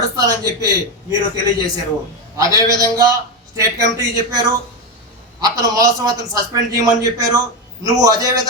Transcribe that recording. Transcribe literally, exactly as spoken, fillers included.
నడుస్తానని చెప్పి మీరు తెలియజేశారు. అదేవిధంగా స్టేట్ కమిటీకి చెప్పారు, అతను మోసం, అతను సస్పెండ్ చేయమని చెప్పారు. నువ్వు అదే విధంగా.